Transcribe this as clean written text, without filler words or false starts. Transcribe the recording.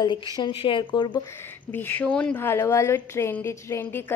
Collection share করব। ভীষণ ভালো ভালো ট্রেন্ডি ট্রেন্ডি।